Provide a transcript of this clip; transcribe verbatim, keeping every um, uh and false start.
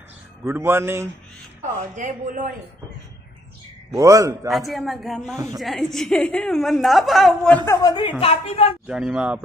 Good morning. જય બોલોણી. બોલ. આજે અમારા ગામમાં ઉજાણી છે. મને ના ભાવ બોલતો, બધું કાપી નાખ. જાણીમાં.